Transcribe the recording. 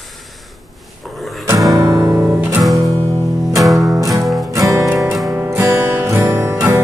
(no speech)